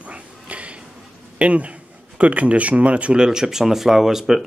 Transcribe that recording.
In good condition, one or two little chips on the flowers, but